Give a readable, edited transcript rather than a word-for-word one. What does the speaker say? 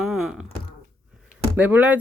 Nebulizer.